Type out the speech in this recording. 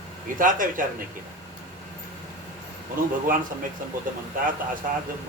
हिताचा विचार नाही केला. म्हणून भगवान सम्यक संबुद्ध म्हणतात, असा जर.